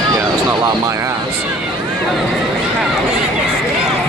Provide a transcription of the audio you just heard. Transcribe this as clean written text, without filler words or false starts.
Yeah, that's not loud my ass.